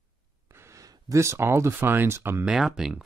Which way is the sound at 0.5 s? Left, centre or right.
Right.